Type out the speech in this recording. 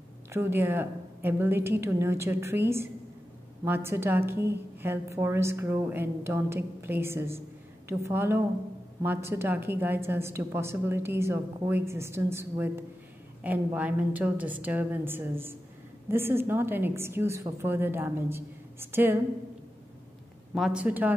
Through their ability to nurture trees, Matsutake help forests grow in daunting places. To follow Matsutake guides us to possibilities of coexistence with environmental disturbances. This is not an excuse for further damage. Still, Matsutake